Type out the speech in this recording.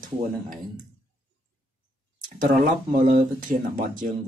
ធម៌នឹងឯង។ ត្រឡប់មកលើប្រធានបទយើង។